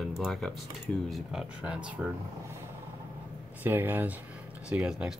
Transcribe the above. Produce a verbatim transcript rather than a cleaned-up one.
And Black Ops two is about transferred. See ya guys. See you guys next.